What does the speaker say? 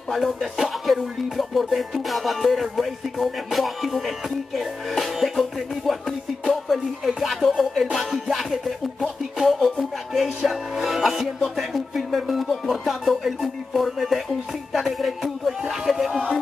Balón de soccer, un libro por dentro, una bandera racing, un smoking, un sticker de contenido explícito, feliz el gato o el maquillaje de un gótico o una geisha, haciéndote un filme mudo, portando el uniforme de un cinta negra en judo, el traje de un.